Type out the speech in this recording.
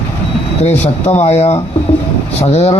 ഇത്രയും ശക്തമായ സഹകരണ.